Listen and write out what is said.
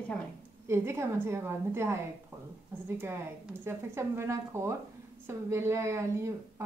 Det kan man ikke. Ja, det kan man sikkert godt, men det har jeg ikke prøvet. Altså det gør jeg ikke. Hvis jeg for eksempel vender et kort, så vælger jeg lige.